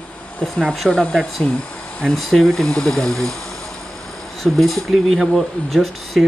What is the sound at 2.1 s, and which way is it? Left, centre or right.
Speech, centre.